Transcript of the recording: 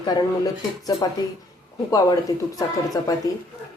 कारण मुलं तूप चपाती खूप आवडते, तूप साखर चपाती.